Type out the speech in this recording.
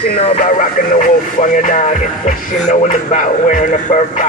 You know about rocking the wolf on your noggin? What you knowin' about wearing a fur?